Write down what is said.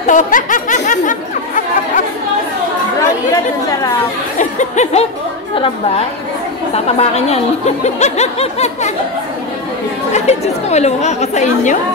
To. Brown bread, ang sarap. Sarap ba? Tatabakan yan. Ay, Diyos ko, maluka ako sa inyo.